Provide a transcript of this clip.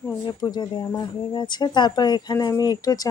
পুজো দেওয়া আমার হয়ে গেছে। তারপর এখানে আমি একটু।